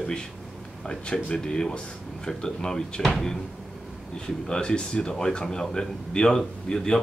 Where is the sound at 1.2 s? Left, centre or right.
Centre.